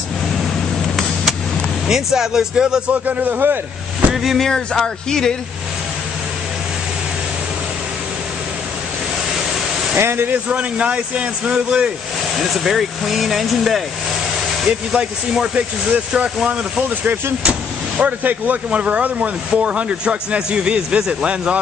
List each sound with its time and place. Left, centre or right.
1.9 s speech: centre
2.9 s a man's voice: right
4.1 s speech: centre
4.4 s speech: centre
9.9 s speech: right
10.5 s speech: right
12.4 s speech: centre
14.7 s speech: right
17.4 s vehicle: right
18.2 s speech: right